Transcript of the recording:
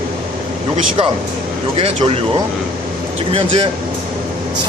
요게 시간, 요게 전류. 지금 현재.